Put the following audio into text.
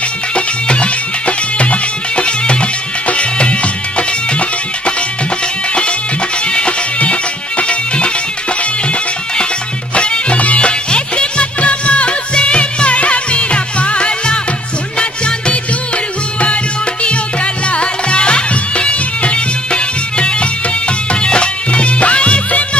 ऐसे मत कमाऊ से पड़ा मेरा पाला, सोना चांदी दूर हुआ रोटियों का लाला। ऐसे।